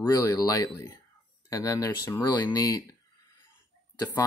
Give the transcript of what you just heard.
Really lightly. And then there's some really neat defined.